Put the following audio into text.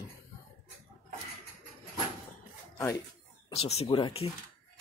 Aí, deixa eu segurar aqui.